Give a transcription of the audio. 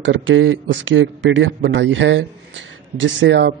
करके उसकी एक PDF बनाई है, जिससे आप।